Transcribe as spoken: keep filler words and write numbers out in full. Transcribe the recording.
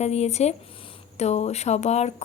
দিয়েছে। তো সবার।